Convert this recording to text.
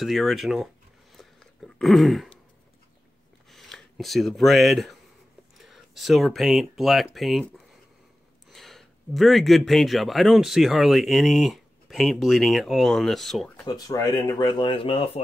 To the original. You can see the red, silver paint, black paint. Very good paint job. I don't see hardly any paint bleeding at all on this sword. Clips right into Redline's mouth.